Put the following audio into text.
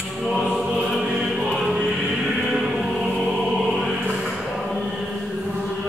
Господи, помилуй.